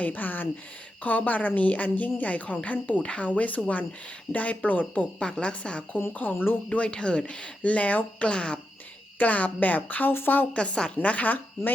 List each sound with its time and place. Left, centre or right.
0.0 s a woman's voice: left
5.2 s a woman's voice: centre
6.3 s speech: left
6.7 s a woman's voice: centre; by 10.4 s left
10.5 s a woman's voice: centre